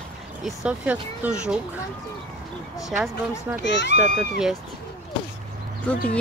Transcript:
И Софья Стужук. Сейчас будем смотреть, что тут есть. Тут